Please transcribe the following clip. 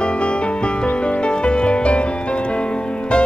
(no speech)